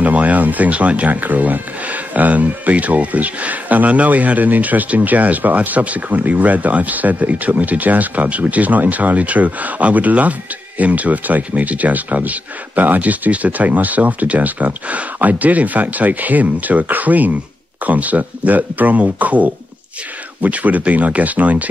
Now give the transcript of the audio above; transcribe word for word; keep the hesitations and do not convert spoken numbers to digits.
Under my own, things like Jack Kerouac and beat authors. And I know he had an interest in jazz, but I've subsequently read that I've said that he took me to jazz clubs, which is not entirely true. I would love him to have taken me to jazz clubs, but I just used to take myself to jazz clubs. I did, in fact, take him to a Cream concert at Bromwell Court, which would have been, I guess, nineteen.